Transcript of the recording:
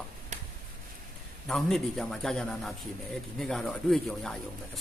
နောက်နှစ်ဒီကြမှာကြာကြာနာနာဖြေမယ်။ဒီနှစ်ကတော့အတွေ့အကြုံရရုံပဲ။